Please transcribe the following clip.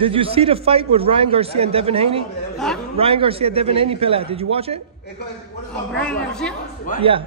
Did you see the fight with Ryan Garcia and Devin Haney? Huh? Ryan Garcia, Devin Haney, pelea. Did you watch it? Ryan Garcia? Yeah.